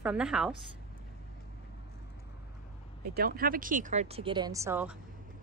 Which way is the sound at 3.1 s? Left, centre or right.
Right.